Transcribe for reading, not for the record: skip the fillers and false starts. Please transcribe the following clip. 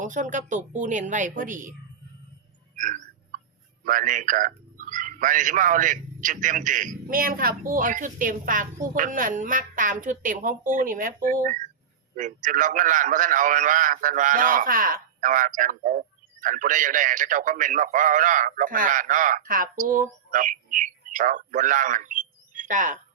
ชนกับตัวปู่เน้นไว้พอดี บัดนี้สิมาเอาเลขชุดเต็มติ แม่นค่ะ ปู่เอาชุดเต็มฝากผู้คนนั้นมักตามชุดเต็มของปู่นี่แม่ปู่ นี่ชุดล็อกเงินล้านบ่ทันเอาแม่นว่าท่านว่า บ่ เนาะ ค่ะ แต่ว่าคันผู้ใดอยากได้ให้เขาเจ้าคอมเมนต์มาขอเอาเนาะ ล็อกเงินล้านเนาะ ค่ะปู่ ล็อกเขาบนล่างนั่น จ้ะ